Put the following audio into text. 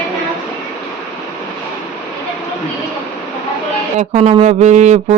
এখন আমরা বেরিয়ে।